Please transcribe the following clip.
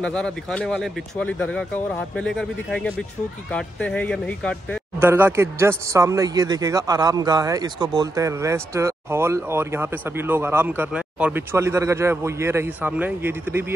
नज़ारा दिखाने वाले हैं बिच्छू वाली दरगाह का, और हाथ में लेकर भी दिखाएंगे बिच्छू की काटते हैं या नहीं काटते। दरगाह के जस्ट सामने ये देखिएगा आराम गाह है, इसको बोलते हैं रेस्ट हॉल, और यहाँ पे सभी लोग आराम कर रहे हैं। और बिच्छू वाली दरगाह जो है वो ये रही सामने। ये जितनी भी